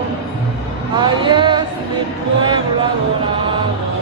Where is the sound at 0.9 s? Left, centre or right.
Centre.